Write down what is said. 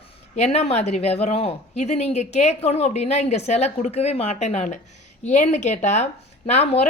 என்ன மாதிரி விவரம் இது நீங்கள் கேட்கணும் அப்படின்னா இங்கே சிலை கொடுக்கவே மாட்டேன் நான். ஏன்னு கேட்டால் நான் முறை.